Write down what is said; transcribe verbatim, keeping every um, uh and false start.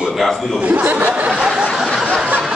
Prázdninovou.